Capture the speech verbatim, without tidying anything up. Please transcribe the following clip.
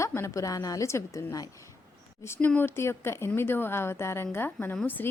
మన పురాణాలు చెబుతున్నాయి. విష్ణుమూర్తి యొక్క ఎనిమిదవ అవతారంగా మనము శ్రీ.